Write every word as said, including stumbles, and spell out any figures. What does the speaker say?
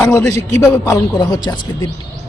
বাংলাদেশে কিভাবে পালন করা হচ্ছে আজকের দিনটি?